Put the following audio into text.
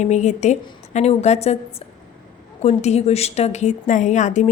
नेहमी घेते आणि उगाचच कोणतीही गोष्ट घेत नाही. आधी मी.